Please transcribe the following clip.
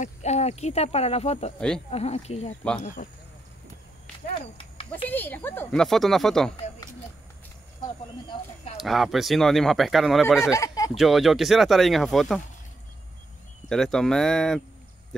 Aquí está para la foto. ¿Ahí? Ajá, aquí ya está Va. La foto. Claro. Pues sí, la foto. Una foto, una foto. Ah, pues sí, no venimos a pescar, ¿no le parece? Yo quisiera estar ahí en esa foto. Ya les tomé.